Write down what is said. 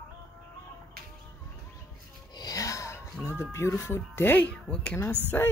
Yeah, another beautiful day. What can I say?